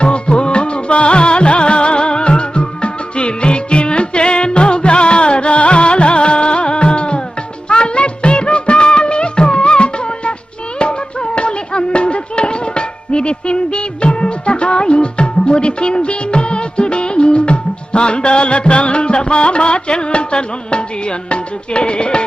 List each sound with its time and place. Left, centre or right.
0.0 s music: left
7.7 s music of bollywood: left
10.8 s music: left